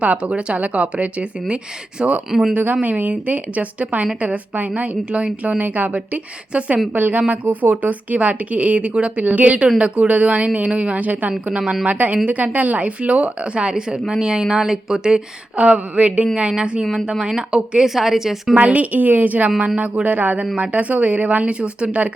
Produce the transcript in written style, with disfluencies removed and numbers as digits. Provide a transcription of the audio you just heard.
పాప కూడా చాలా కోఆపరేట్ చేసింది. సో ముందుగా మేమైతే జస్ట్ పైన టెర్రస్ పైన ఇంట్లోనే కాబట్టి సో సింపుల్గా మాకు ఫొటోస్కి వాటికి ఏది కూడా పిల్లలు గిల్ట్ ఉండకూడదు అని నేను వివాన్ష్ అయితే అనుకున్నాం అనమాట. ఎందుకంటే లైఫ్లో శారీ సెరమనీ అయినా లేకపోతే వెడ్డింగ్ అయినా సీమంతం అయినా ఒకేసారి చేసుకుని మళ్ళీ ఈ ఏజ్ రమ్మన్నా కూడా రాదనమాట. సో వేరే వాళ్ళని చూస్తుంటారు.